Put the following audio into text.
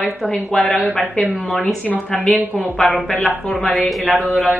Estos en cuadrado me parecen monísimos también, como para romper la forma del aro dorado.